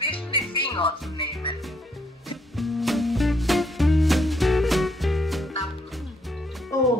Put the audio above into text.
Zwischen die Finger zu nehmen. Oh.